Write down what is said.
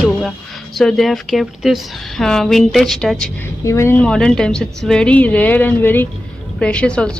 So they have kept this vintage touch even in modern times. It's very rare and very precious also.